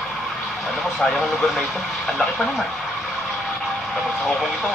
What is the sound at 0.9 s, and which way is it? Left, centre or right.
Speech, centre.